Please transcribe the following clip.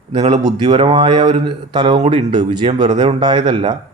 നിങ്ങൾ ബുദ്ധിപരമായ ഒരു തലവും കൂടി ഉണ്ട്. വിജയം വെറുതെ ഉണ്ടായതല്ല.